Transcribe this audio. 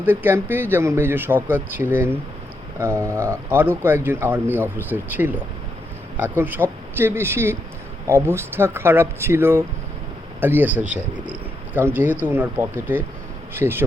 আমাদের ক্যাম্পে যেমন মেজর শওকত ছিলেন, আরও কয়েকজন আর্মি অফিসার ছিল। এখন সবচেয়ে বেশি অবস্থা খারাপ ছিল আলী হাসান সাহেবেরই, কারণ যেহেতু ওনার পকেটে সেই।